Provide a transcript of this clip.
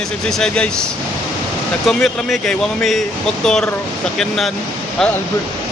SMC side, guys. Nag-commute rami kay wa mi motor sakyanan. Ah, Albert.